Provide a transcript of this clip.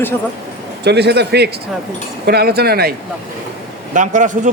40,000। 40,000 fixed? হ্যাঁ, fixed। কোনো আলোচনা নাই? দাম করার সুযোগ।